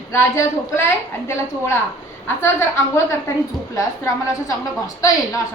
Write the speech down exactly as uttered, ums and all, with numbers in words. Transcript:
राजा झोपलाय आणि त्याला चोळा. असं जर आंघोळ करताना झोपलास तर आम्हाला असं चांगलं घासता येईल ना असं.